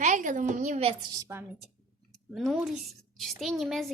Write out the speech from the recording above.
Переглядом мені вистачить пам'яті. В минулій частині ми.